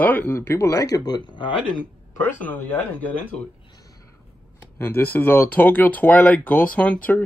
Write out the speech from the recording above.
People like it, but I didn't, personally, I didn't get into it. And this is a Tokyo Twilight Ghost Hunter.